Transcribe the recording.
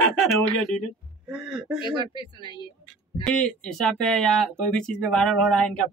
हो गया डिलीट। एक बार फिर सुनाइए। इंस्टा पे या कोई भी चीज पे वायरल हो रहा है इनका।